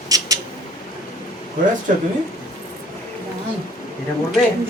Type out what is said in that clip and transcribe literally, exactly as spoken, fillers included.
করে আসছো তুমি? এটা পড়বে।